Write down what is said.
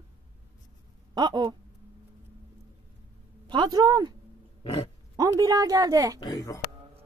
Uh-oh. Patron. 11A geldi. Eyvah.